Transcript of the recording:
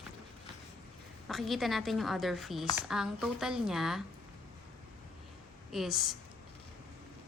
Makikita natin yung other fees. Ang total niya is